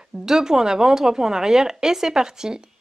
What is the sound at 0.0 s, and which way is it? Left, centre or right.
Speech, right.